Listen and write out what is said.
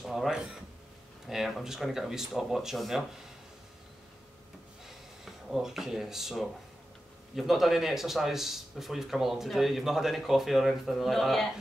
All right. I'm just going to get a wee stopwatch on there. Okay, so you've not done any exercise before you've come along today. No. You've not had any coffee or anything like that? Not yet.